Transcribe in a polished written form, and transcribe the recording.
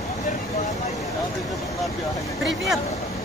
Привет!